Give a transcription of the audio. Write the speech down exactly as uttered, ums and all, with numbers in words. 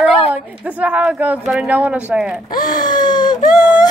Wrong. This is how it goes, but I don't want to say it.